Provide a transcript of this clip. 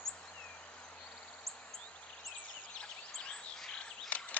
(no speech)